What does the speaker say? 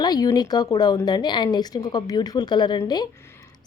యూనిక్గా కూడా ఉందండి. అండ్ నెక్స్ట్ ఇంకొక బ్యూటిఫుల్ కలర్ అండి.